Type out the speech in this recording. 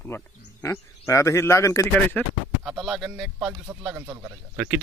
Plot. हां, बरं, आता हे लागण कधी करायची सर? आता लागण एक 5 दिवसात लागण चालू करायची. बरं, किती?